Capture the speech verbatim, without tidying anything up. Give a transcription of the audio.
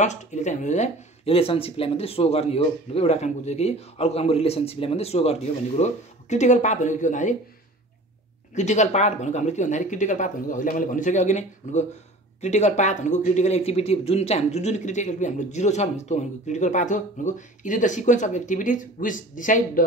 Just यसले चाहिँ हामीले रिलेसनसिपलाई मात्रै सो गर्ने हो भनेको एउटा कामको चाहिँ कि अर्को कामको रिलेसनसिपलाई मात्रै सो गर्ने हो भन्ने कुरो। क्रिटिकल पाथ भनेको के भन्दाखेरि क्रिटिकल पाथ भनेको हाम्रो के भन्दाखेरि क्रिटिकल पाथ भनेको हजुरलाई मैले भनिसकेँ अघि नै भनेको क्रिटिकल पाथ भनेको क्रिटिकल एक्टिभिटी जुन चाहिँ हाम्रो जुन जुन क्रिटिकल एक्टिभिटी हाम्रो जिरो छ भने त्यो भनेको क्रिटिकल पाथ हो। भनेको it is the sequence of activities which decide the।